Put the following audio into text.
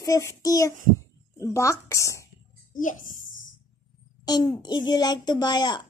50 bucks. Yes. And if you like to buy a